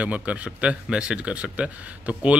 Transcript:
कर सकता है, मैसेज कर सकता है। तो कॉल।